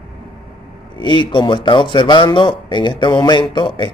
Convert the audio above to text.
Y como están observando, en este momento.